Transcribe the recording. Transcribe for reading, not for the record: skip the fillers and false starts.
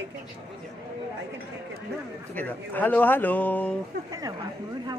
Together. Hello, hello. Hello, Mahmoud. How